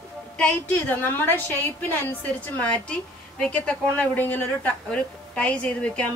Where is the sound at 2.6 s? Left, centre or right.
Centre.